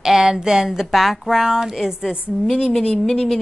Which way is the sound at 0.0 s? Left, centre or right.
Centre.